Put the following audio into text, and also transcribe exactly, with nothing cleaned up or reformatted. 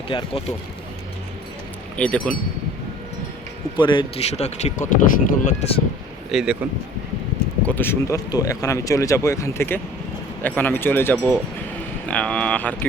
আর কত। এই দেখুন উপরের দৃশ্যটা ঠিক কতটা সুন্দর লাগতেছে, এই দেখুন কত সুন্দর। তো এখন আমি চলে যাব এখান থেকে, এখন আমি চলে যাব হারকি।